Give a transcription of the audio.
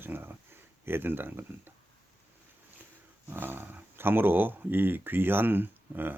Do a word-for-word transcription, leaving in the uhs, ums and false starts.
생각해야 된다는 겁니다. 아, 참으로 이 귀한 어,